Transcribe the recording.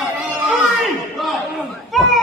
3, 4.